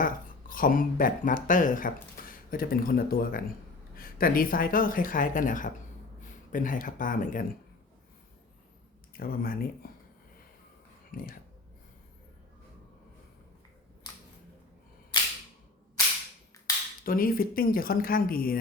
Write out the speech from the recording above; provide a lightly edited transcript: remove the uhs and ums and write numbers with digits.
Combat Master ครับ ก็จะเป็นคนละตัวกัน แต่ดีไซน์ก็คล้ายๆกันนะครับ เป็น Hi-Capa เหมือนกัน ก็ประมาณนี้ นี่ครับ ตัวนี้ fitting จะค่อนข้างดี